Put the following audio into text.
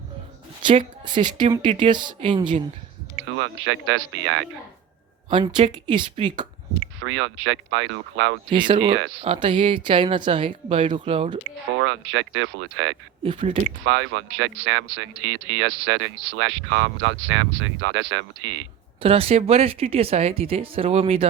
Check system TTS engine. 2 unchecked SBAC. Uncheck eSpeak. 3 unchecked Baidu Cloud हे सर्व TTS. आता हे चायनाचं आहे, Baidu cloud. 4 unchecked Iflitech. इफ्लिटेक. 5 unchecked Samsung TTS settings /com.samsung.smt. तर असे बरेच TTS आहेत इथे सर्व मी.